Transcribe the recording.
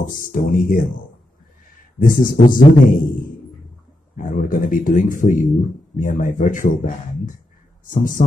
Stony Hill. This is Ozune, and we're going to be doing for you, me and my virtual band, some songs.